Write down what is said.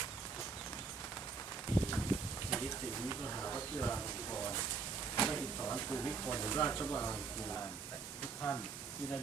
ศรีสินมหาวชิราลงกรณ มหิศรภูมิพลราชวรางกูรทุกท่านที่ได้